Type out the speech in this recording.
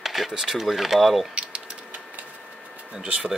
Get this 2-liter bottle, and just for the